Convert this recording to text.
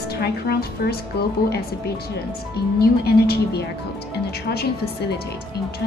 Taicang's first global exhibitions in new energy vehicles and charging facilities in